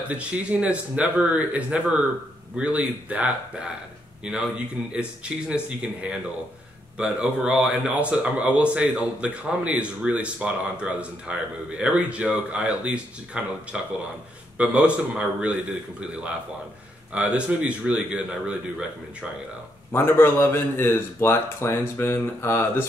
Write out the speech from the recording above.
The cheesiness is never really that bad. You know, it's cheesiness you can handle. But overall, and also I will say the comedy is really spot on throughout this entire movie. Every joke I at least kind of chuckled on, but most of them I really did completely laugh on. This movie is really good, and I really do recommend trying it out. My number 11 is BlacKkKlansman. This